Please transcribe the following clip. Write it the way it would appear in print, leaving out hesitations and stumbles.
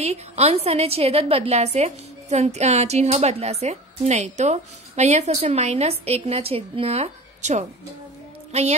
અંશ અને છેદ જ બદલાશે, ચિહ્ન બદલાશે નહીં. તો અહીંયા થશે માઇનસ 1ના છેદમાં 6. અહીંયા.